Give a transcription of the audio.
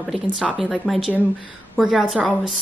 Nobody can stop me. Like, my gym workouts are always